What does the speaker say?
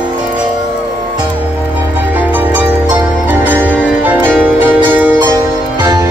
(no speech)